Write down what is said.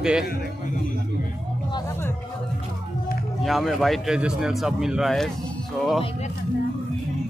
यहाँ में भाई ट्रेडिशनल सब मिल रहा है। सो।